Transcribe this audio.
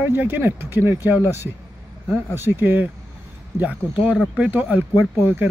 Ya quién es, pues quién es el que habla así. ¿Ah? Así que ya, con todo respeto al cuerpo de